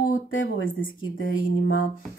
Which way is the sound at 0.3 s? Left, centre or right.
Left.